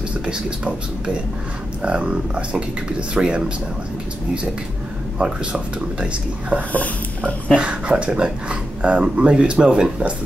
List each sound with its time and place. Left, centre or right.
0.3 s speech: centre
5.2 s speech: right
6.7 s speech: left
7.5 s speech: right